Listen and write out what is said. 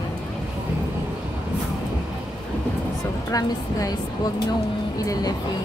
So, promise guys, huwag niyong ile-left yung